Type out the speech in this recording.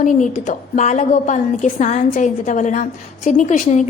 నీటితో బాలగోపాలునికి స్నానం చేయించటం వలన చిన్ని కృష్ణునికి.